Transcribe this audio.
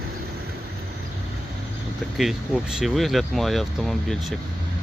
Такий общий вигляд має автомобільчик.